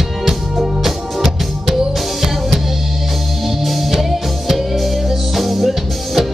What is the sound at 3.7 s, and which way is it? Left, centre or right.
Music, centre.